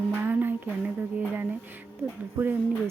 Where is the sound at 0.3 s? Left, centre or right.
Right.